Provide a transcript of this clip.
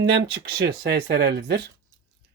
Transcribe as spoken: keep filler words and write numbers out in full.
Nem çıkışı S S R'lidir.